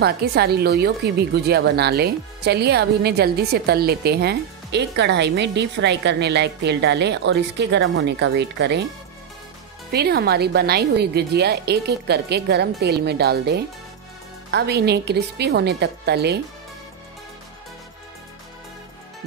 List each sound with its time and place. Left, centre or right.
0.0 s a woman's voice: right
9.8 s a woman's voice: right